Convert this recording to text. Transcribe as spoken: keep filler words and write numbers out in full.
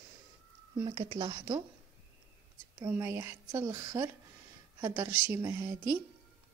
كما كتلاحظوا تبعوا معايا حتى الآخر هاد الرشيمه هادي.